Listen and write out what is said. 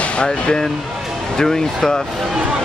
I've been doing stuff.